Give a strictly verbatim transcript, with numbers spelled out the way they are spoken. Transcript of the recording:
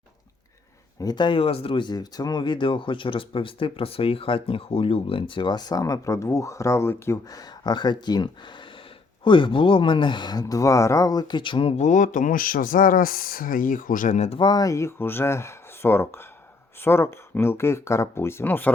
Вітаю вас, друзі! В цьому відео хочу розповісти про своїх хатніх улюбленців, а саме про двох равликів ахатін. Ой, було в мене два равлики. Чому було? Тому що зараз їх уже не два, їх уже сорок. сорок мілких карапузів. Ну, сорок.